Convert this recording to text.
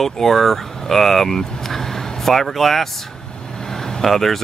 Or fiberglass. There's